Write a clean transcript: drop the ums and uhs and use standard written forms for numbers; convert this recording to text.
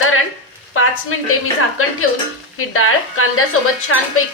साधारण 5 मिनिटे मी झाकण ठेवून ही डाळ कांद्यासोबत छानपैकी.